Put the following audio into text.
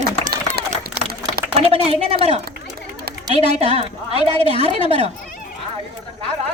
ಬನ್ನಿ ಬನ್ನಿ. ಐದನೇ ನಂಬರು. ಐದಾಯ್ತಾ? ಐದಾಗಿದೆ. ಆರನೇ ನಂಬರು.